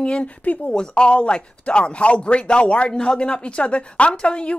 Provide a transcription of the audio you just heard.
People was all like, how great thou art, and hugging up each other. I'm telling you,